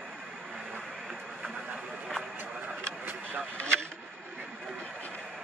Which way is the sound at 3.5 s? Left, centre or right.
Left.